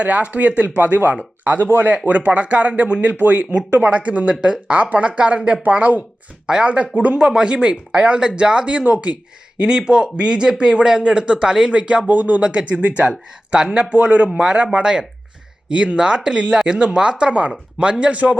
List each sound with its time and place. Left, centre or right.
0.0 s speech: right
4.4 s speech: centre
4.7 s speech: right
7.2 s speech: centre
12.0 s speech: right
12.7 s speech: right
13.1 s speech: centre
13.9 s speech: right
14.3 s speech: centre